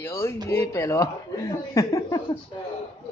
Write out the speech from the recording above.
ओए पहलवान।